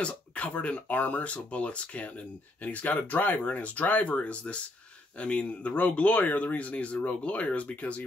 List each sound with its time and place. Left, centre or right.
0.0 s speech: left